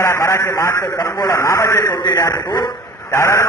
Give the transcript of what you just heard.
मराठी माणसं संपूर्ण नामाचे सोपे तू.